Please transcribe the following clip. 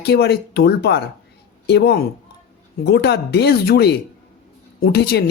একেবারে তোলপাড় এবং গোটা দেশ জুড়ে উঠেছে।